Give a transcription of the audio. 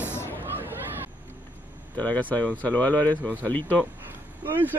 Está la casa de Gonzalo Álvarez, Gonzalito.